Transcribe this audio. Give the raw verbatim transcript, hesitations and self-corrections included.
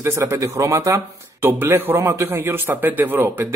τέσσερα πέντε χρώματα. Το μπλε χρώμα το είχαν γύρω στα πέντε ευρώ,